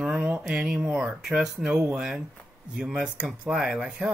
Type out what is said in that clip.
Normal anymore. Trust no one. You must comply. Like hell.